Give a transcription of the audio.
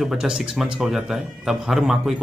जब बच्चा 6 मंथ्स का हो जाता है तब हर माँ को एक।